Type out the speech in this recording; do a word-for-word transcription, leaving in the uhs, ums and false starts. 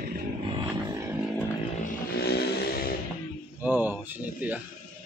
Oh, sini itu ya.